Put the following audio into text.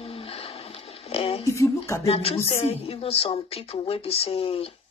If you look at them, you will see. Even some people wey be say.